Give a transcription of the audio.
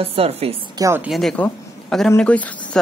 surface क्या होती है, देखो अगर हमने कोई